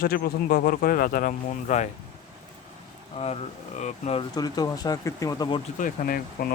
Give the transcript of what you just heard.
ভাষাটি প্রথম ব্যবহার করে রাজা রামমোহন রায়। আর আপনার চলিত ভাষা কৃত্রিমতা বর্জিত, এখানে কোনো